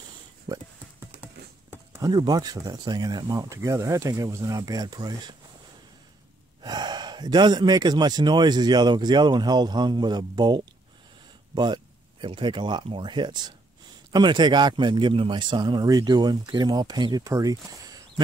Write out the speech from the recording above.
But $100 for that thing and that mount together. I think it was not a bad price. It doesn't make as much noise as the other one because the other one held hung with a bolt, but it'll take a lot more hits. I'm going to take Ahmed and give him to my son. I'm going to redo him, get him all painted pretty.